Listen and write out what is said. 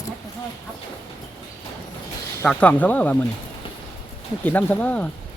ฝากท้องซะว่ามื้อนี้ มากินน้ำซะว่า